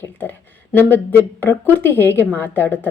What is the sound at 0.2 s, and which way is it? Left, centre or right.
A woman's voice, left.